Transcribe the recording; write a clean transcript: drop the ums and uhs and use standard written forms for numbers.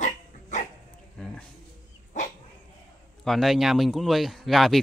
Còn đây nhà mình cũng nuôi gà vịt.